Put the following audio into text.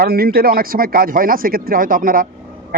কারণ নিম তেলে অনেক সময় কাজ হয় না, সেক্ষেত্রে হয়তো আপনারা